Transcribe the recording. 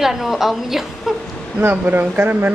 Ganó a 1 millón. No, pero un caramelo.